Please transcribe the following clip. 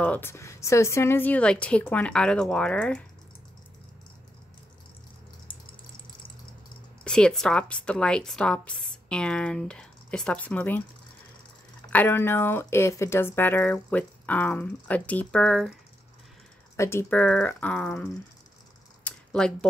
So as soon as you like take one out of the water, see, it stops, the light stops and it stops moving. I don't know if it does better with a deeper like bowl.